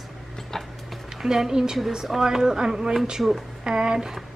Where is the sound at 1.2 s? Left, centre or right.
Centre.